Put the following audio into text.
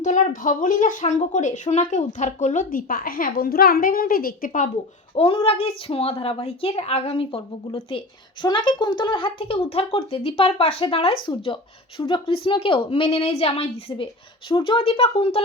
কুন্তলার ভবলীলা সাঙ্গ করে সোনাকে উদ্ধার করলো দীপা। হ্যাঁ বন্ধুরা, আমরা এমনটাই দেখতে পাবো অনুরাগের ছোঁয়া ধারাবাহিকের আগামী পর্বগুলোতে। সোনাকে কুন্তলার হাত থেকে উদ্ধার করতে দীপার পাশে দাঁড়ায় সূর্য। সূর্য কৃষ্ণকেও মেনে নেয় জামাই হিসেবে। সূর্য ও দীপা কুন্তলা।